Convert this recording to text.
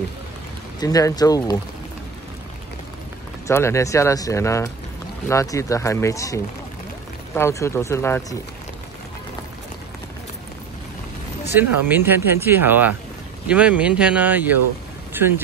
今天周五，早两天下了雪呢，垃圾都还没清，到处都是垃圾。幸好明天天气好啊，因为明天呢有春节。